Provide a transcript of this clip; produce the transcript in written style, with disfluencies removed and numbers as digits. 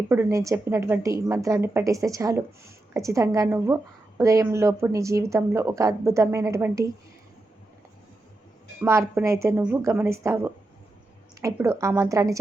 ఇప్పుడు నేను చెప్పినటువంటి ఈ మంత్రాన్ని పఠిస్తే చాలు, ఖచ్చితంగా నువ్వు ఉదయంలోపు నీ జీవితంలో ఒక అద్భుతమైనటువంటి మార్పునైతే నువ్వు గమనిస్తావు. ఇప్పుడు ఆ మంత్రాన్ని.